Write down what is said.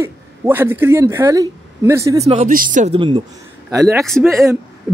واحد ال client بحالي مرسيدس ما غاديش تستافد منه، على عكس BM.